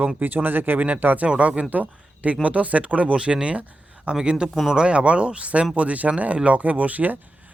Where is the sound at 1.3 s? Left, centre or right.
Right.